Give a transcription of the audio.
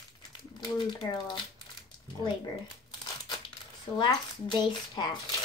Blue parallel. Gleyber. So last base patch.